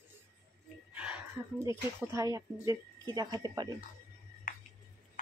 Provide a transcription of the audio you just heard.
এখন দেখি কোথায় আপনাদের কি দেখাতে পারি।